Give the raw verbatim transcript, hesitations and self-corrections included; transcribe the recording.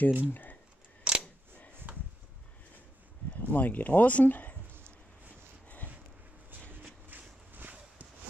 Schön. Mal geht draußen.